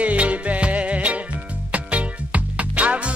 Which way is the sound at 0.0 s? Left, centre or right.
Right.